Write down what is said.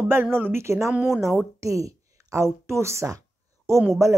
Mobali no alobi ke namona yo te, aotosa oyo mobali.